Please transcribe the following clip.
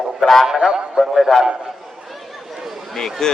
ตรงกลางนะครับ เบิ้งเลยทัน นี่คือ